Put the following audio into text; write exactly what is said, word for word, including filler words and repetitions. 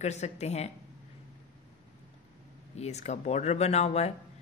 कर सकते हैं। ये इसका बॉर्डर बना हुआ है।